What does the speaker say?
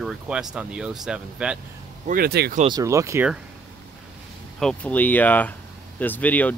Request on the 07 Vette. We're going to take a closer look here. Hopefully this video